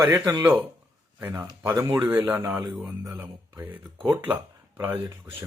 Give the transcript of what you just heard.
పర్యటనలో ఆయన 13,435 కోట్ల ప్రాజెక్టులకు.